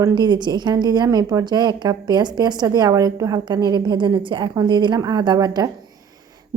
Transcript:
দিয়ে দিচ্ছি। এখানে দিয়ে দিলাম এই পর্যায়ে 1 কাপ পেঁয়াজ। পেঁয়াজটা দিয়ে আবার একটু হালকা নেড়ে ভেজে নিচ্ছি। এখন দিয়ে দিলাম আদা বাটা।